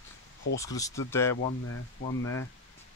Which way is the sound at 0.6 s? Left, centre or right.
Centre.